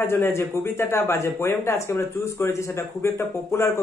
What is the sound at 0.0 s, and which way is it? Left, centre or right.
Speech, left.